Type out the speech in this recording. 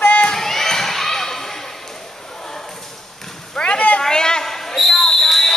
Grab it. Daria. Good job, Daria.